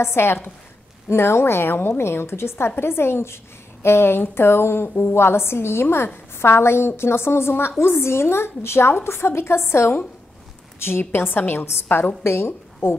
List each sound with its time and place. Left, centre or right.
0.0 s a woman's voice: left